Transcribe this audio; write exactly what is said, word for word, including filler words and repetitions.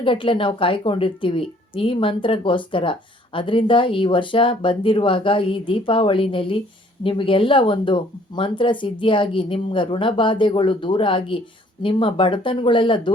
ಗಟ್ಟಲೆ ನಾವು ಕಾಯ್ಕೊಂಡಿರ್ತೀವಿ ಈ ಮಂತ್ರಕ್ಕೋಸ್ಕರ. ಅದರಿಂದ ಈ ವರ್ಷ ಬಂದಿರುವಾಗ ಈ ದೀಪಾವಳಿನಲ್ಲಿ ನಿಮಗೆಲ್ಲ ಒಂದು ಮಂತ್ರ ಸಿದ್ಧಿಯಾಗಿ, ನಿಮ್ಮ ಋಣಬಾಧೆಗಳು ದೂರ ಆಗಿ, ನಿಮ್ಮ ಬಡತನಗಳೆಲ್ಲ ದೂರ.